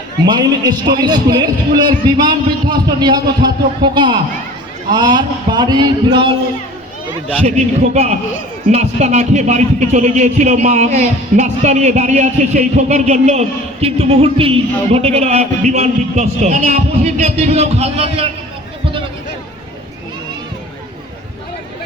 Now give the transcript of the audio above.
Mile stone স্কুলের বিমান বিধ্বস্ত নিহত ছাত্র খোকা আর বাড়ি বিরল। সেদিন খোকা নাস্তা না খেয়ে বাড়ি থেকে চলে গিয়েছিল। মা নাস্তা নিয়ে দাঁড়িয়ে আছে সেই খোকার জন্য, কিন্তু মুহূর্তেই ঘটে গেল এক বিমান বিধ্বস্ত। এখানে আপোষহীন নেত্রী বেগম খালেদা জিয়ার একটা বক্তব্য দেবেন।